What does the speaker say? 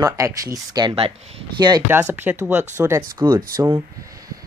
Not actually scan, but here it does appear to work, so that's good. So.